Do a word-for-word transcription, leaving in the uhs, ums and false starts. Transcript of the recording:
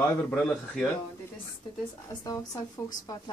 Driver brille gegee. Ja, dit is dit is as daar op sy volkspad.